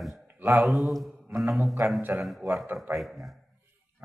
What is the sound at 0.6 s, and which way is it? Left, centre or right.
Mantra, centre.